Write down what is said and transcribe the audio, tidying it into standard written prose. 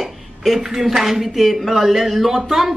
Epi m ka envite, alò, lè lontan.